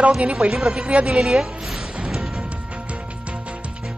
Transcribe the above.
राऊत यांनी पहिली प्रतिक्रिया दिलेली आहे.